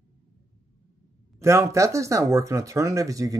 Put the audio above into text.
Now, if that does not work, an alternative is you can